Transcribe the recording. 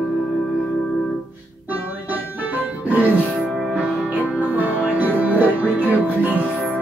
Lord, let me give peace. In the morning, let me give peace.